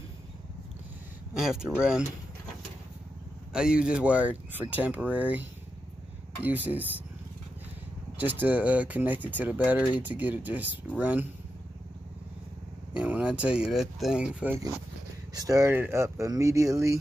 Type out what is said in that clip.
I have to run. I use this wire for temporary uses, just to connect it to the battery to get it just run. And when I tell you that thing fucking started up immediately.